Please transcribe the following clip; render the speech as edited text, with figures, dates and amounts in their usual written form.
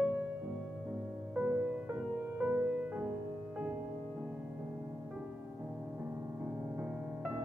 (no speech)